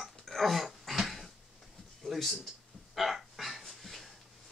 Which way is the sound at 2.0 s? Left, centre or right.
Centre.